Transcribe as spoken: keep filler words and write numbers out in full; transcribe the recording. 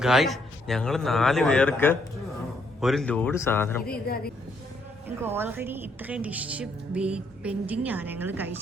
Guys, ഞങ്ങൾ നാല് പേർക്ക് ഒരു ലോഡ് സാധനം. ഇത് ഇത് അത് ഞങ്ങൾക്ക് ഓൾറെഡി ഇത്രയും ഡിഷ് പെൻഡിങ് ആണ് ഞങ്ങൾ.